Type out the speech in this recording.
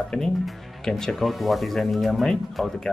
Happening. You can check out what is an EMI, how the